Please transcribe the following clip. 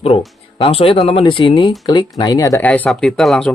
Pro. Langsung aja teman-teman di sini klik. Nah, ini ada AI subtitle, langsung.